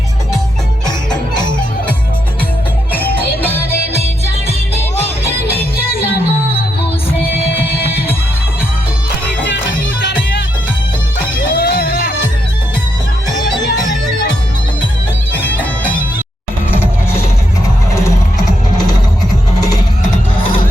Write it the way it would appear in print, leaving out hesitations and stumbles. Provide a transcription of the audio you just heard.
એ મારે ને જાણીને નિત નિત નમાવું છે.